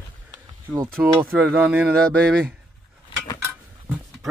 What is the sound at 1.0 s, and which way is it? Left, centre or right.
Speech, right.